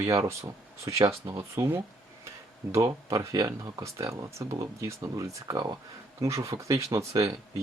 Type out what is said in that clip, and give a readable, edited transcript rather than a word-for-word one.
Ярусу сучасного ЦУМу до парафіяльного костелу. Це було б дійсно дуже цікаво, тому що фактично це